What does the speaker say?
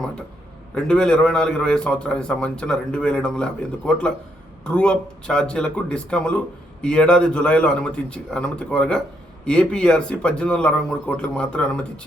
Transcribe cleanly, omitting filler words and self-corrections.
2024-25 సంవత్సరానికి సంబంధించిన 2,758 కోట్ల ట్రూ అప్ ఛార్జీలకు డిస్కమ్లు ఈ ఏడాది జులైలో అనుమతి కోరగా ఏపీఈఆర్సీ 1863 కోట్లకు మాత్రం అనుమతి.